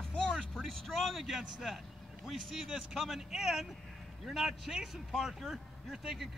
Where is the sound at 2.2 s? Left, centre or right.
Centre.